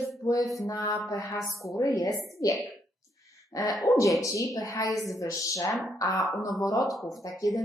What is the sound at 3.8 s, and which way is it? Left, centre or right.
Speech, left.